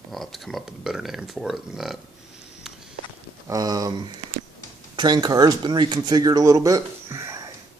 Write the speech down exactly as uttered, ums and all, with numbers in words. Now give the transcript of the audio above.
I'll have to come up with a better name for it than that. Um, train car's been reconfigured a little bit.